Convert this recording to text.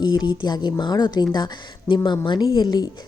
ಈ ರೀತಿಯಾಗಿ ಮಾಡೋದ್ರಿಂದ ನಿಮ್ಮ ಮನೆಯಲ್ಲಿ.